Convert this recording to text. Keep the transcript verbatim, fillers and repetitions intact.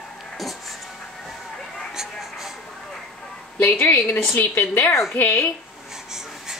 Later, you're gonna sleep in there, okay?